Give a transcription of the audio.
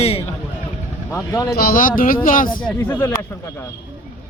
চাচা ধরে। পিছে চলে আসবেন কাকা।